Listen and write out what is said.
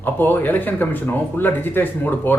அப்போ எலெக்ஷன் கமிஷனும் ஃபுல்லா digitise mode.